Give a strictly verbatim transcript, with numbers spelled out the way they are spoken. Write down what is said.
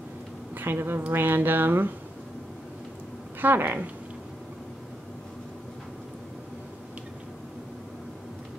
Kind of a random pattern.